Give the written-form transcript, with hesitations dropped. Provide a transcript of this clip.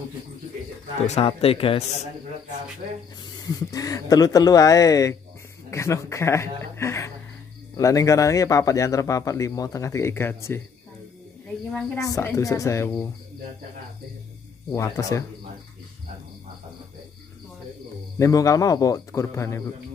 Tuh sate, guys. Telu-telu ae. Kan oke. Lah ning kono iki papat ya, antara papat limo tengah tiga gaji. Lagi mangke nang Sak tusuk 1000. Wah, atas ya. Ning bongkal mau apa korbane, Bu?